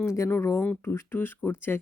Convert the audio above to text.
যেন রং টুসটুস করছে।